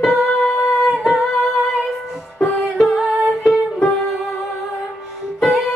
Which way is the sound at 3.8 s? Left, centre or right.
Centre.